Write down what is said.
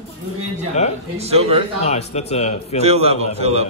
Huh? Silver. Nice. That's a fill level. Fill level.